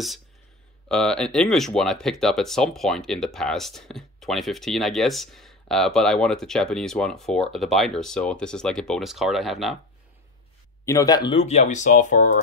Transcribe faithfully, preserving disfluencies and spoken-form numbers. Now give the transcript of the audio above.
Uh, an English one I picked up at some point in the past, twenty fifteen, I guess. Uh, but I wanted the Japanese one for the binder, so this is like a bonus card I have now. You know, that Lugia we saw for